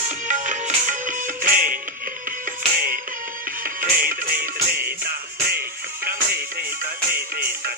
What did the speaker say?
Thei, thei, thei, thei, thei, ta, thei, ta, thei, thei, ta, thei, thei, ta.